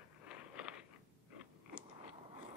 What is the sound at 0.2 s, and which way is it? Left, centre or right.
Biting, left.